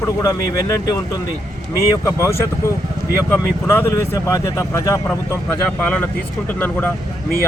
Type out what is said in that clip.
కూడా మీ వెన్నంటి ఉంటుంది. మీ యొక్క భవిష్యత్తుకు మీ యొక్క మీ పునాదులు వేసే బాధ్యత ప్రజాప్రభుత్వం, ప్రజాపాలన తీసుకుంటుందని కూడా మీ.